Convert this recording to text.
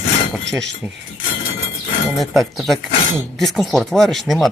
Почищений. Ну не так, то так, ну, дискомфорт вариш, нема.